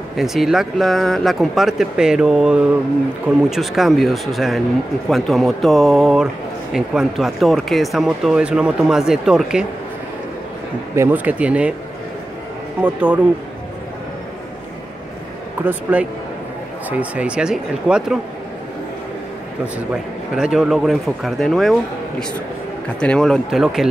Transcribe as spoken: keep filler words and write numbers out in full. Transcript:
En sí la, la, la comparte, pero con muchos cambios, o sea, en, en cuanto a motor, en cuanto a torque. Esta moto es una moto más de torque. Vemos que tiene motor un crossplay, se, se dice así, el cuatro. Entonces, bueno, ahora yo logro enfocar de nuevo, listo. Acá tenemos lo, entonces lo que es